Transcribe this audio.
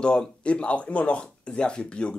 Oder eben auch immer noch sehr viel Bio.